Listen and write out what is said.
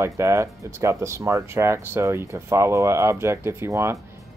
Like that. It's got the SmartTrack so you can follow an object if you want.